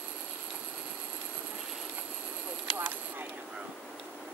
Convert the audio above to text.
会抓不开。